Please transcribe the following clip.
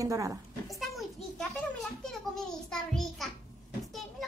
Dorada. Está muy rica, pero me la quiero comer y está rica. Es que me la